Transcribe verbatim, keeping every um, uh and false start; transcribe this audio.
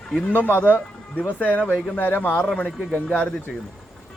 ഇന്നും അത് ദിവസേന വൈകുന്നേരം ആറര മണിക്ക് ഗംഗാരതി ചെയ്യുന്നു.